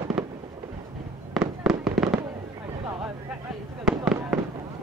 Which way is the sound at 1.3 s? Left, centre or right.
Centre.